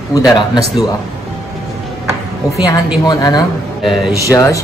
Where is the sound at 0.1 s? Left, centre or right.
Centre.